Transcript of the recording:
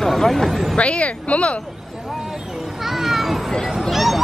Right here. Right here, Momo.